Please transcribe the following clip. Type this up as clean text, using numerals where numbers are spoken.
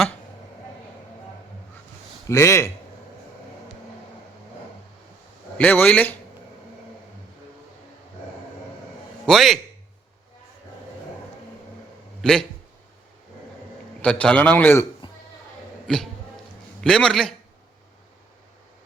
లే లే ఓయ్ లే ఓయ్ లే, ఇంత చలనం లేదు. లే లే మరి లే.